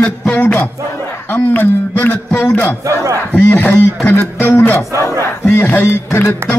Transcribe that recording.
فوضى، أما البلد فوضى في هيكل الدولة، في هيكل الدولة.